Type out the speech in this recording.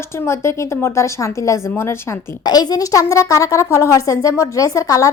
কষ্টের মধ্যেও কিন্তু মোর দ্বারা শান্তি লাগছে, মনের শান্তি। এই জিনিসটা আপনারা কারা কারা ফলো হচ্ছেন যে মোর ড্রেসের কালার?